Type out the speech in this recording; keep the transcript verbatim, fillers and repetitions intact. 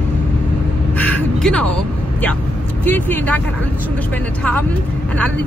Genau, ja. Vielen, vielen Dank an alle, die schon gespendet haben, an alle, die